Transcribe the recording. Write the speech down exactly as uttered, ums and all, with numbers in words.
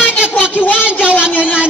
Kwa kiwanja wang'eng'ane.